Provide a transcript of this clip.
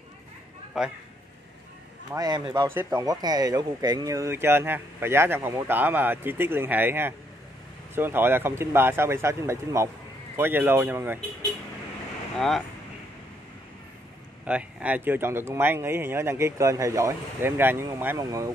Rồi. Máy em thì bao ship toàn quốc ha, đầy đủ phụ kiện như trên ha. Và giá trong phần mô tả mà chi tiết liên hệ ha. Số điện thoại là 093 676 9791, có Zalo nha mọi người. Đó. Rồi, ai chưa chọn được con máy ý thì nhớ đăng ký kênh theo dõi để em ra những con máy mọi người.